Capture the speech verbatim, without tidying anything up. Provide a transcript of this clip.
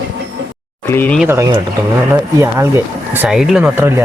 Cleaning തുടങ്ങി കേട്ടോ. നമ്മുടെ ഈ ആൽഗെ സൈഡിലൊന്നും അത്ര വലിയ.